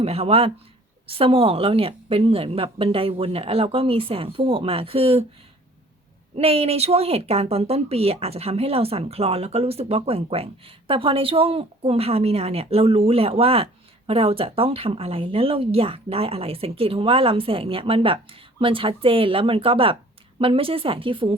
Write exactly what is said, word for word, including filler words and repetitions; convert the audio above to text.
ไหมคะว่า สมองเราเนี่ยเป็นเหมือนแบบบันไดวนเนี่ยแล้วเราก็มีแสงพุ่งออกมาคือ ในในช่วงเหตุการณ์ตอนต้นปีอาจจะทำให้เราสั่นคลอนแล้วก็รู้สึกว่าแกว่งแกว่งแต่พอในช่วงกุมภามีนาเนี่ยเรารู้แล้วว่าเราจะต้องทำอะไรแล้วเราอยากได้อะไรสังเกตว่าลำแสงเนี่ยมันแบบมันชัดเจนแล้วมันก็แบบมันไม่ใช่แสงที่ฟุ้ง